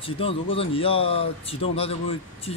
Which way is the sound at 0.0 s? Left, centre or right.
Centre.